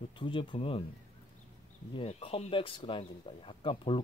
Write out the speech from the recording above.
이 두 제품은 이게 convex grind입니다. 약간 볼록.